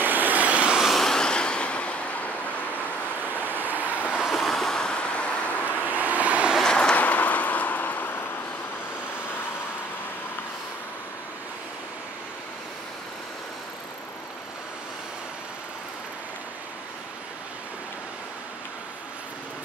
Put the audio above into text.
(no speech)